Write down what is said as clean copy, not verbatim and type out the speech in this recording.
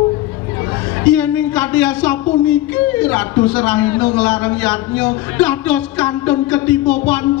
Yéning kadi asapuniki Ratu serahina nglarang yadnya dados kantun katiba banjir.